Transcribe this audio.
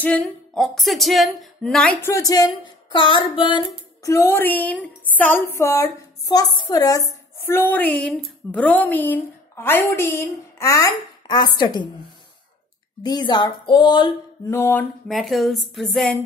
Oxygen, nitrogen, carbon, chlorine, sulfur, phosphorus, fluorine, bromine, iodine and astatine. These are all non-metals present.